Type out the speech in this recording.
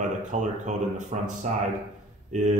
By the color code in the front side is.